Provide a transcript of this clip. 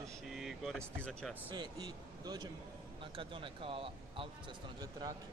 I gore si ti za čas. E, i dođem na kad onaj kao autocesta na dve trake.